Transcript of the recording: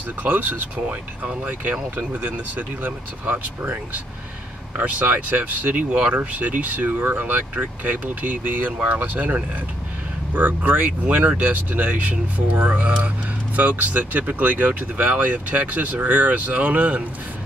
The closest point on Lake Hamilton within the city limits of Hot Springs. Our sites have city water, city sewer, electric, cable TV, and wireless internet. We're a great winter destination for folks that typically go to the Valley of Texas or Arizona and